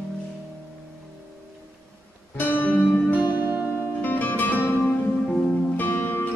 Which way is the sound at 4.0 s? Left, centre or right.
Left.